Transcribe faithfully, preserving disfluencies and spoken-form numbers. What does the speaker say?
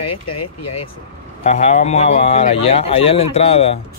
A este, a este y a ese. Ajá, vamos a bajar allá, allá en la entrada.